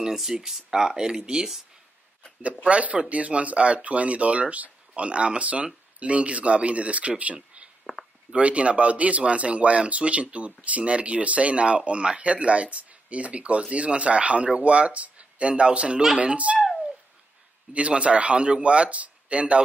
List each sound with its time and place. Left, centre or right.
0.0 s speech: centre
2.6 s speech: right
7.3 s a sound: right
8.4 s speech: right
17.7 s speech: right